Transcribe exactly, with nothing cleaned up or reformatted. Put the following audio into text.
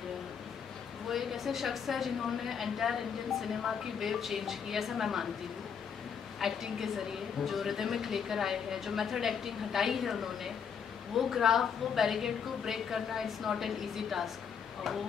वो एक ऐसे शख्स है जिन्होंने entire Indian cinema की वेव चेंज की, ऐसा मैं मानती हूँ। एक्टिंग के ज़रिए जो रिदमिक लेकर आए हैं, जो मेथड एक्टिंग हटाई है उन्होंने, वो ग्राफ, वो बैरिकेड को ब्रेक करना it's not an easy task. और वो।